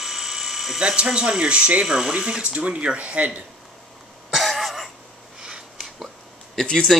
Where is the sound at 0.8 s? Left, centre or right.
Right.